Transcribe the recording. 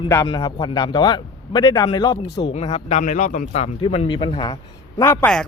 ดำๆนะครับควันดำแต่ว่าไม่ได้ดำในรอบสูงๆนะครับดำในรอบต่ำๆที่มันมีปัญหาน่าแปลก